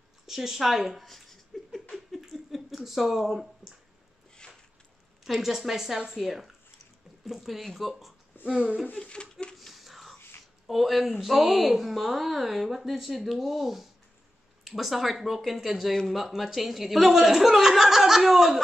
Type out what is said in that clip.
She's shy. So, I'm just myself here. Piligo. OMG. Oh my, what did she do? Basta heartbroken ka, Joy, ma-change Wala, wala. Di ko lang inanag yun.